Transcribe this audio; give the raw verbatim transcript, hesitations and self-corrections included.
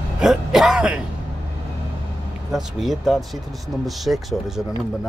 That's weird, that. See, it's number six or is it a number nine?